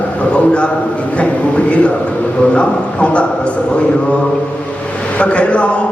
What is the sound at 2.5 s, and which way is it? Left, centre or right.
Speech, left.